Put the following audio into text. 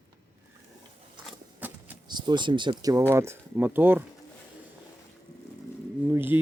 170 кВт мотор. Ну, їй.